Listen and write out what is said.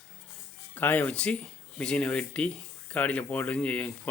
காய வச்சு மிஷினை வெட்டி காடியில் போட்டு.